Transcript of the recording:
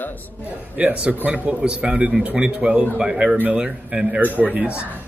Does. Yeah, so Coinapult was founded in 2012 by Ira Miller and Eric Voorhees.